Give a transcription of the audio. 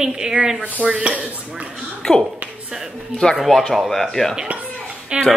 Think Aaron recorded it this morning. Cool. So I can watch all that, yeah. Yes. And so.